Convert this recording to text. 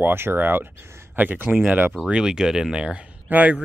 Washer out. I could clean that up really good in there. I